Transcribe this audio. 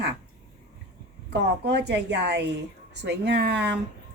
ค่ะ กอก็จะใหญ่สวยงาม